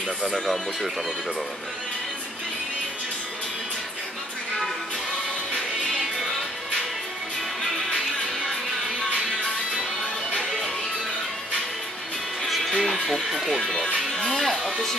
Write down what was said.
なかなか面白い頼み方だね。チキンポップコーンってのある。ねえ、私。